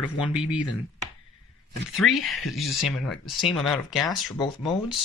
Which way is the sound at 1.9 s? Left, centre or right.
Centre.